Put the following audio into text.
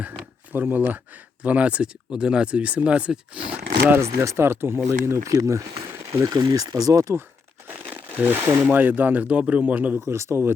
Формула 12, 11, 18. Зараз для старту малині необхідно великий вміст азоту. Хто не має даних добрив, можна використовувати.